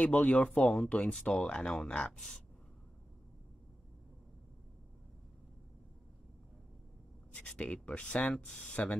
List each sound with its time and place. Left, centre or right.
0.0 s speech: left
2.1 s speech: centre
7.3 s speech: centre